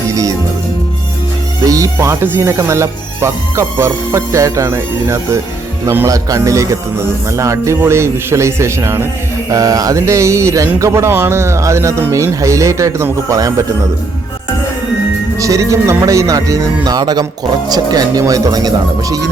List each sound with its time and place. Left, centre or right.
1.6 s music: right
2.2 s speech: right
6.1 s speech: right
9.5 s speech: right
15.4 s speech: right